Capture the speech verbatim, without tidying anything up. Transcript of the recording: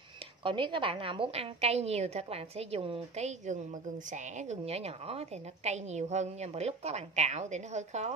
Còn nếu các bạn nào muốn ăn cay nhiều thì các bạn sẽ dùng cái gừng mà gừng xẻ, gừng nhỏ nhỏ thì nó cay nhiều hơn, nhưng mà lúc các bạn cạo thì nó hơi khó.